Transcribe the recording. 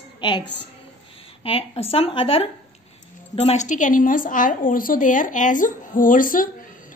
Eggs. And some other domestic animals are also there as horse.